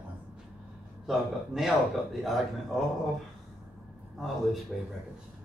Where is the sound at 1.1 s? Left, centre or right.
Centre.